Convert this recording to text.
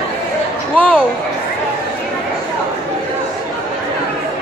Wow.